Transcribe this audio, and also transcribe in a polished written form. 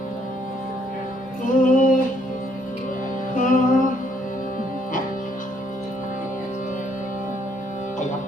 Ayyappa.